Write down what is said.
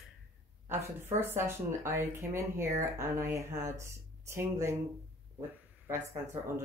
After the first session, I came in here and I had tingling with breast cancer under